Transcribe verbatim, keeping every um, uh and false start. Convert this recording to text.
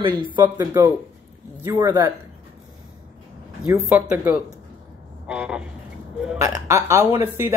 You fuck the goat. You are that. You fuck the goat. Um, I I, I want to see that.